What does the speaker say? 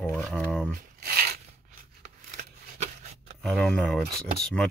Or I don't know. It's much